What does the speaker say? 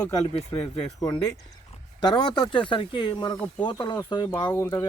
కలిపి స్ప్రే చేసుకోండి. తర్వాత వచ్చేసరికి మనకు పూతలు వస్తాయి, బాగుంటుంది.